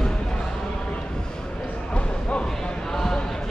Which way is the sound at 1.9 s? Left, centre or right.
Left.